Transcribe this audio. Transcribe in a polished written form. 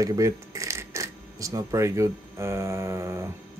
A bit. It's not very good.